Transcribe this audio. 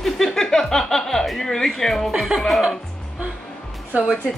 You really can't walk on clouds. So what's it